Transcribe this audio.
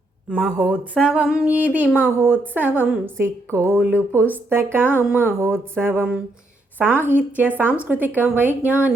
మహోత్సవం ఇది మహోత్సవం, సిక్కోలు పుస్తక మహోత్సవం. సాహిత్య సాంస్కృతిక వైజ్ఞానిక.